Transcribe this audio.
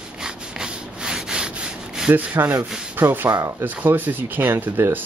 This kind of profile, as close as you can to this.